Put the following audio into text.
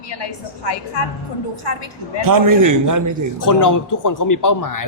มีอะไรเซอร์ไพรส์คาดคนดูคาดไม่ถึงแน่นอน คาดไม่ถึงคาดไม่ถึง คนเราทุกคนเขามีเป้าหมาย